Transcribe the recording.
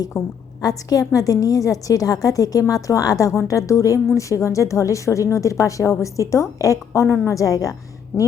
আলাইকুম। আজকে আপনাদের নিয়ে যাচ্ছি ঢাকা থেকে মাত্র আধা ঘন্টা দূরে মুন্সিগঞ্জের ধলেশ্বরী নদীর পাশে অবস্থিত এক অনন্য জায়গা, নিউ।